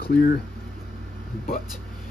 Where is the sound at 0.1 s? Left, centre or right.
Left.